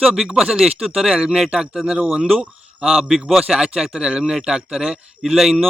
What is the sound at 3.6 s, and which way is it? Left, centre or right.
Speech, right.